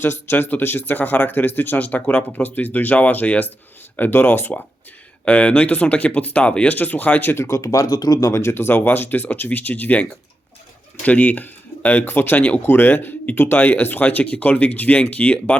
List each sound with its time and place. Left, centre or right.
0.0 s speech: left
5.2 s speech: left
6.7 s speech: left
7.4 s speech: left
8.8 s speech: left